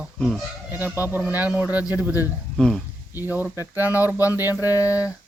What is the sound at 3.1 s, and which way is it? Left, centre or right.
Speech, right.